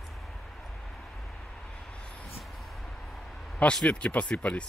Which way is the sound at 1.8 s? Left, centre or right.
Centre.